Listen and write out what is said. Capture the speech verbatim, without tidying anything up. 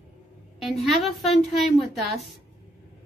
And have a fun time with us.